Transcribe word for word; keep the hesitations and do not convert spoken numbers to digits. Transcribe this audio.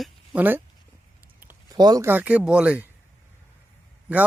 মানে ফল কাকে বলে? গাছ।